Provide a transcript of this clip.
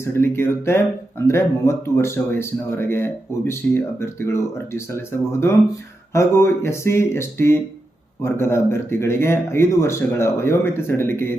ಸಡಿಲಿಕೆ ಇರುತ್ತೆ. ಅಂದರೆ 30 ವರ್ಷ ವಯಸ್ಸಿನವರೆಗೆ OBC ಅಭ್ಯರ್ಥಿಗಳು ಅರ್ಜಿ ಸಲ್ಲಿಸಬಹುದು. ಹಾಗೂ SC, ST ವರ್ಗದ ಅಭ್ಯರ್ಥಿಗಳಿಗೆ 5 ವರ್ಷಗಳ ವಯೋಮಿತಿ ಸಡಿಲಿಕೆ.